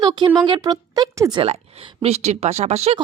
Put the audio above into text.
দক্ষিণবঙ্গের প্রত্যেকটি জেলায় বৃষ্টির পাশাপাশি।